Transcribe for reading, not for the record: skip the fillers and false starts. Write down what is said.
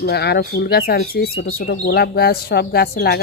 আরও ফুল গাছ আনছি, ছোট ছোট গোলাপ গাছ, সব গাছে লাগা।